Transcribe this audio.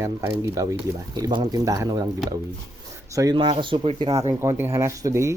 Meron tayong giveaway, di ba? Yung ibang tindahan na walang giveaway. So yun mga ka-super, ang aking konting hanash today.